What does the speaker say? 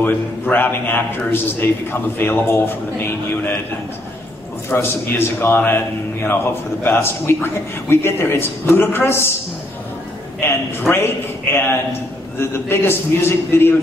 And grabbing actors as they become available from the main unit, and we'll throw some music on it and, you know, hope for the best. We get there, it's Ludacris and Drake and the biggest music video.